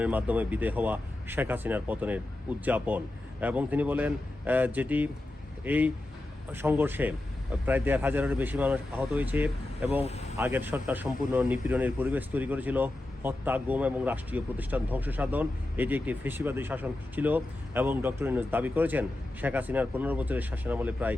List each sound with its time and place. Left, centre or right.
0.0 s speech: centre
10.0 s speech: left
10.3 s speech: centre